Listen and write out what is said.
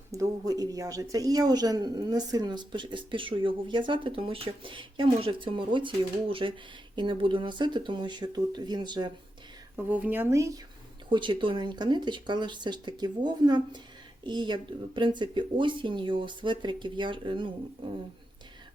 Довго і в'яжеться. І я вже не сильно спішу його в'язати, тому що я, може, в цьому році його вже і не буду носити, тому що тут він вже вовняний, хоч і тоненька ниточка, але ж все ж таки вовна. І я, в принципі, осінню светрики ну,